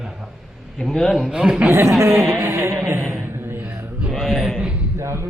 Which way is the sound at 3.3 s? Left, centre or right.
Right.